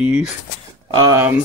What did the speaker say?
Um,